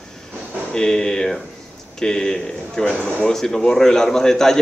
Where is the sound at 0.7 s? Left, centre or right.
Centre.